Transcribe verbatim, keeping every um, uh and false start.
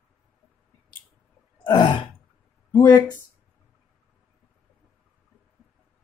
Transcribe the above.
Two x.